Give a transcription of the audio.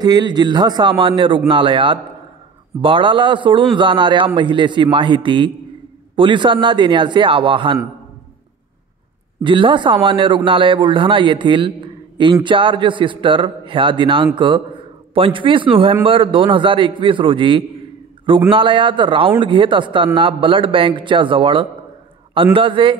येथील जिल्हा सामान्य रुग्णालयात बाळाला सोडून जाणाऱ्या महिलेची माहिती पोलिसांना देण्याचे आवाहन. जिल्हा सामान्य रुग्णालय बुलढाणा येथील इन्चार्ज सिस्टर ह्या दिनांक 25 नोव्हेंबर 2021 रोजी रुग्णालयात राऊंड घेत असताना ब्लड बँकच्या जवळ अंदाजे.